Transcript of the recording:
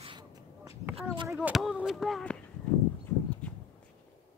I don't want to go all the way back.